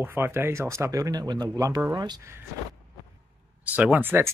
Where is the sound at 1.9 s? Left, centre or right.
Right.